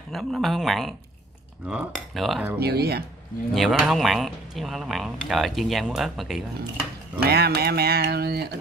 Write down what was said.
Nó mà không mặn. Nữa. Nữa. Nhiều gì hả? Nhiều đó nó không mặn chứ không nó mặn. Trời, chuyên gia muối ớt mà kỳ quá. Mẹ.